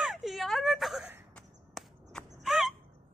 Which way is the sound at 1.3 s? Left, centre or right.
Centre.